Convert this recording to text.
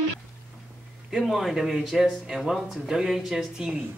Good morning, WHS, and welcome to WHS TV.